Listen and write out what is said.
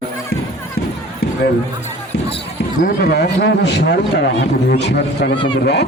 বিভিন্ন রঙের শাড়ি তারা হাতে নিয়েছেন, তারা তাদের রং।